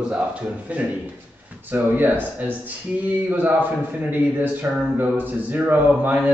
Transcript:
Goes off to infinity. So yes, as t goes off to infinity, this term goes to 0 minus.